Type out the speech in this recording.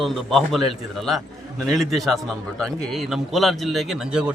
ಒಂದು ಬಾಹುಬಲಿ ಹೇಳ್ತಿದ್ರಲ್ಲ, ನಾನು ಹೇಳಿದ್ದೆ ಶಾಸನ ಅಂದ್ಬಿಟ್ಟು, ಹಂಗೆ ನಮ್ಮ ಕೋಲಾರ ಜಿಲ್ಲೆಗೆ ನಂಜೇಗೌಡ.